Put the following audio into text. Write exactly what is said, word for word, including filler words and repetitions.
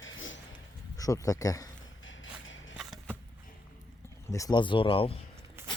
Що таке? Несла зорав.